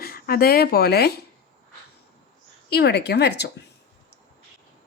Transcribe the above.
അതേപോലെ ഇവിടേക്കും വരച്ചു.